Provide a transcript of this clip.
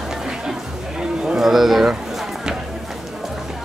Oh, there they are.